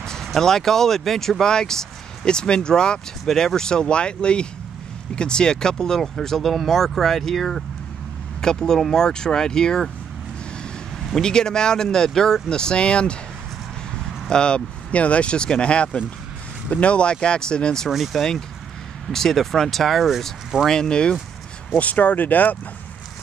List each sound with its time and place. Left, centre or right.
0.0 s a sound: centre
0.4 s speech: centre
11.1 s speech: centre
14.3 s speech: left
14.9 s speech: left
17.8 s speech: centre
20.6 s speech: centre
21.7 s speech: left